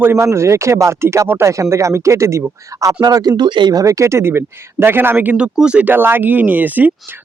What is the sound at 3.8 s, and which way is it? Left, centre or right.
Speech, right.